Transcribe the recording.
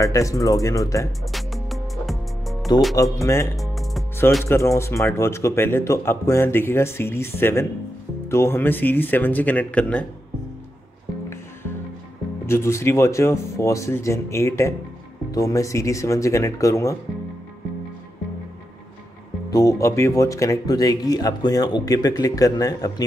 Data इसमें login होता है। तो अब मैं सर्च कर रहा हूँ स्मार्ट वॉच को पहले, तो आपको यहाँ दिखेगा सीरीज़ 7। तो हमें सीरीज़ 7 से कनेक्ट करना है। जो दूसरी वॉच है वो फॉसिल जेन 8 है, तो मैं सीरीज़ 7 से कनेक्ट करूँगा। तो अब ये वॉच कनेक्ट हो जाएगी। आपको यहाँ ओके पे क्लिक करना है अपनी।